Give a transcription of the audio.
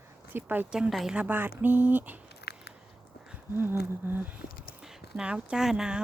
สิไปจังใดละบาดนี้ หนาวจ้าหนาว